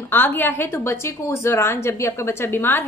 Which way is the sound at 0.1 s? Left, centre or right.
Left.